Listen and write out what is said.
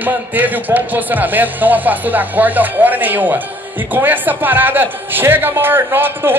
Manteve o bom posicionamento, não afastou da corda hora nenhuma. E com essa parada, chega a maior nota do